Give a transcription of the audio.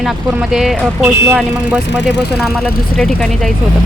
नागपूरमध्ये पोहोचलो आणि मग बसमध्ये बसून आम्हाला दुसऱ्या ठिकाणी जायचं होतं.